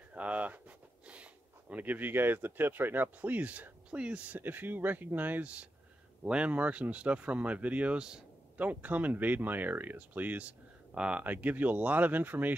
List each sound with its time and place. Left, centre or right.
0.1 s speech: centre